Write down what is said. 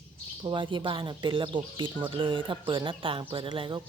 เพราะว่าที่บ้านเป็นระบบปิดหมดเลย ถ้าเปิดหน้าต่างเปิดอะไรก็